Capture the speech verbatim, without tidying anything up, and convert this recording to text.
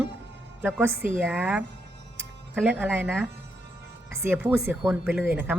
แล้วก็เสีย เขาเรียกอะไรนะ เสียผู้เสียคนไปเลยนะคะ